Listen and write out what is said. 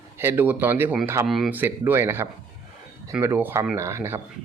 ให้ดูตอนที่ผมทำเสร็จด้วยนะครับ ให้มาดูความหนานะครับ